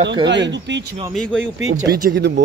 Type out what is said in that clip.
Então tá indo o Pit, meu amigo aí, o Pit. O Pit aqui do morro.